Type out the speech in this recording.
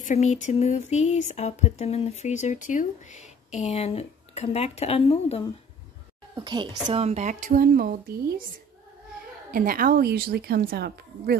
For me to move these, I'll put them in the freezer too and come back to unmold them. Okay, so I'm back to unmold these, and the owl usually comes out really